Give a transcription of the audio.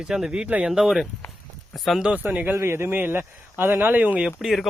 அந்த வீட்டில் எந்த ஒரு சந்தோஷ நிகழ்வு எதுவுமே இல்லை. அதனால இவங்க எப்படி இருக்க